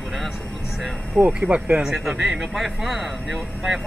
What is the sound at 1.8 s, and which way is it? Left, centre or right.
Speech, centre.